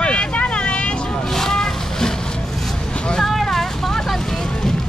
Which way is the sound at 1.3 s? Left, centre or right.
Centre.